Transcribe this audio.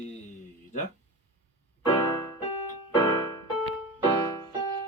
시작.